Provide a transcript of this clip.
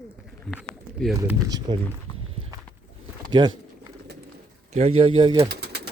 Diğerlerini de çıkarayım. Gel. Gel gel gel gel.